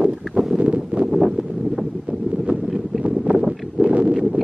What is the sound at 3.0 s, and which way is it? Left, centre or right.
Boat, right.